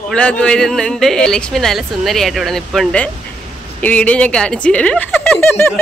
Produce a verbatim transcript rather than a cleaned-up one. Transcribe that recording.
Vlog വരുന്നുണ്ട്. ലക്ഷ്മി നല്ല സുന്ദരിയായിട്ട് ഇവിടെ നിപ്പുണ്ട്. ഈ വീഡിയോ ഞാൻ കാണിച്ചു തരാം.